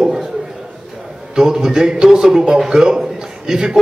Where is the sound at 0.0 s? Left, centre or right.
Centre.